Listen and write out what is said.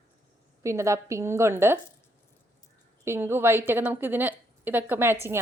പിന്നെ ഇതാ പിങ്ക് ഉണ്ട്. പിങ്ക് വൈറ്റ് ഒക്കെ നമുക്കിതിന് ഇതൊക്കെ മാച്ചിങ്.